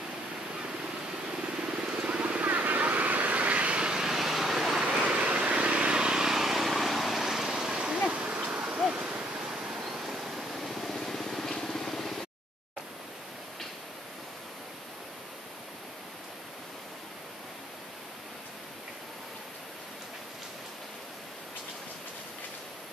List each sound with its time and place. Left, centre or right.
1.6 s vehicle: right
2.4 s vehicle: right
3.9 s waves: centre
4.9 s vehicle: right
6.2 s vehicle: centre
8.1 s a sound: right
9.5 s pink noise: centre
10.9 s vehicle: centre